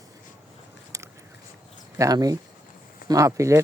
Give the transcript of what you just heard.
আমি মাহফিলের।